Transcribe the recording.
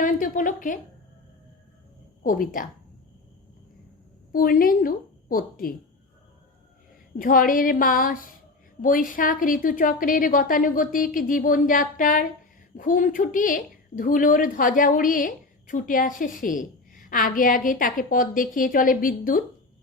জয়ন্তী উপলক্ষে কবিতা। পূর্ণেন্দু পত্রী। ঝড়ের মাস বৈশাখ ঋতুচক্রের গতানুগতিক জীবনযাত্রার ঘুম ছুটিয়ে ধুলোর ধ্বজা উড়িয়ে ছুটে আসে সে। আগে আগে তাকে পথ দেখিয়ে চলে বিদ্যুৎ।